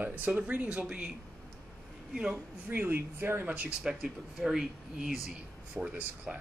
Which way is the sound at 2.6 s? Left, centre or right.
Right.